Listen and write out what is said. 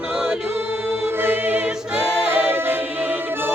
Любиш, гей.